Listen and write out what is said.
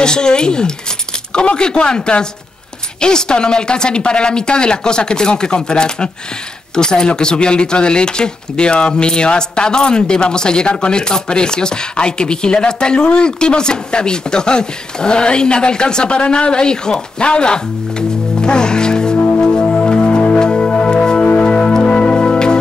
Hay ahí? ¿Cómo que cuántas? Esto no me alcanza ni para la mitad de las cosas que tengo que comprar. ¿Tú sabes lo que subió el litro de leche? Dios mío, ¿hasta dónde vamos a llegar con estos precios? Hay que vigilar hasta el último centavito. Ay, nada alcanza para nada, hijo. Nada.